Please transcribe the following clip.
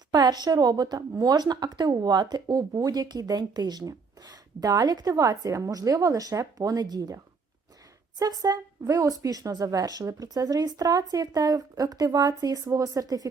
Вперше робота можна активувати у будь-який день тижня. Далі активація можлива лише по неділях. Це все. Ви успішно завершили процес реєстрації та активації свого сертифікату.